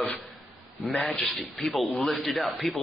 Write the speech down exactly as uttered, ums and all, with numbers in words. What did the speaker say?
Majesty, people lifted up, people